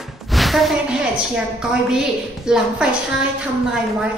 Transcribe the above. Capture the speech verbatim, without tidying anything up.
แฟนๆแห่เชียร์กอยบี หลังฝ่ายชายทำนายไว้